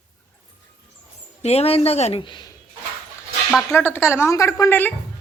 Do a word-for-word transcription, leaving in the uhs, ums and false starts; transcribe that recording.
ఏమైందో కానీ బట్టలు ఉతకాలి, మొహం కడుక్కోండి వెళ్ళి.